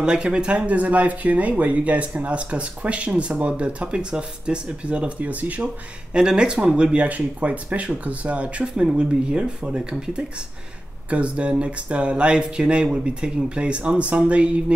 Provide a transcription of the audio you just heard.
Like every time, there's a live Q&A where you guys can ask us questions about the topics of this episode of the OC Show. And the next one will be actually quite special because Truthman will be here for the Computex, because the next live Q&A will be taking place on Sunday evening.